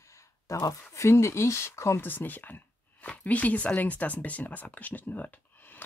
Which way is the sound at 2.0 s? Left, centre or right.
Left.